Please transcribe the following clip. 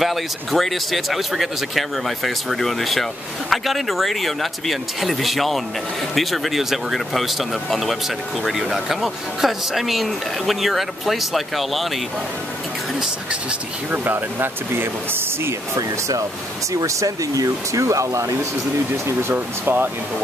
Valley's greatest hits. I always forget there's a camera in my face when we're doing this show. I got into radio not to be on television. These are videos that we're going to post on the website at coolradio.com. Well, because, I mean, when you're at a place like Aulani, it kind of sucks just to hear about it, not to be able to see it for yourself. See, we're sending you to Aulani. This is the new Disney Resort and Spa in Hawaii.